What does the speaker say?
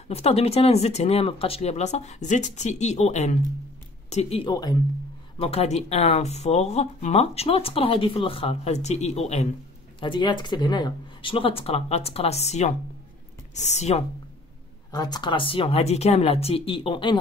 نفترض مثلا زدت هنا، ما بقاتش ليا بلاصة، زدت TION، TION. Donc هادي informa، شنو غتقرا هادي في الآخر؟ هاد TION هادي هي تكتب هنايا، شنو غتقرا؟ غتقرا tion، tion، غتقرا tion. هادي كاملة TION.